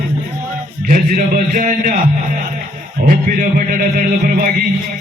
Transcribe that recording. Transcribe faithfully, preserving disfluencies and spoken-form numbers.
Jersey number ten ಉಪ್ಪಿನ ಪಟ್ಟಣ ತಂಡದ ಪರವಾಗಿ.